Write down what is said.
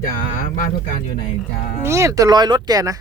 จ๋าบ้านพ่อการอยู่ไหนจ้า นี่แต่รอยรถแกนะ